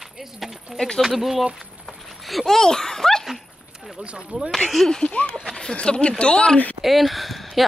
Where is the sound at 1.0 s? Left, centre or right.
Centre.